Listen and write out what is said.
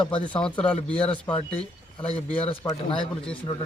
10 సంవత్సరాలు BRS party అలాగే BRS party నాయకులు చేసినటువంటి.